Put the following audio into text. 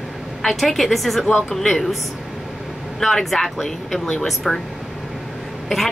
I take it this isn't welcome news. Not exactly, Emily whispered. It had